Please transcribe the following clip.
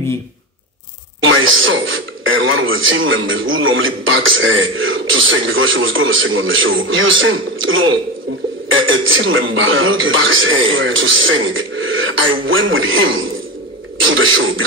Myself and one of the team members who normally backs her to sing, because she was going to sing on the show. You sing? No, a team member who backs her to sing. I went with him to the show.